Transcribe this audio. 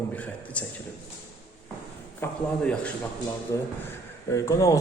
Kombi xətti çəkilib. Qapıları da yaxşı qapılardır. Qonaq.